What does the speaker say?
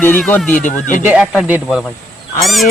দেরি কর, দিয়ে দেবো, দিয়ে দেবো। একটা ডেট বল ভাই। আরে।